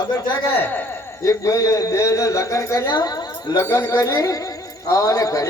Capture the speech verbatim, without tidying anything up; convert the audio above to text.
ખબર છે કે એક ભાઈ બે લગ્ન કર્યા, લગ્ન કરી અને ઘરે.